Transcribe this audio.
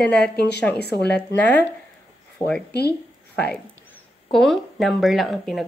Natin siyang isulat na 45. Kung number lang ang